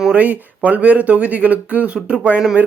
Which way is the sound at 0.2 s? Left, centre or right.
Right.